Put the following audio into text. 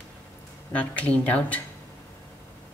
Not cleaned out.